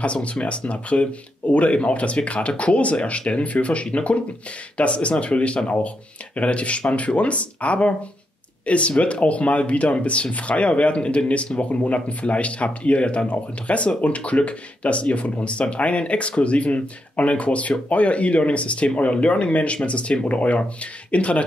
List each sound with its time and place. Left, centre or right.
0.0 s speech: left